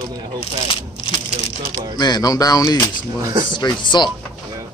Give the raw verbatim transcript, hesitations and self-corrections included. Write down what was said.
Open that whole pack. Sunflower. Man, don't die on these. Man, straight salt. Yeah.